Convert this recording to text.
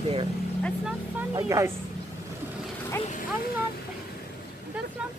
There. That's not funny. Hi guys. And I'm not. That's not.